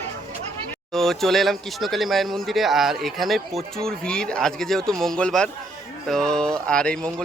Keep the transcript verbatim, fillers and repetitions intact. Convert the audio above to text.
তো চলে এলাম কৃষ্ণকালী মায়ের মন্দিরে, আর এখানে প্রচুর ভিড় আজকে যেহেতু মঙ্গলবার। তো আর এই মঙ্গল।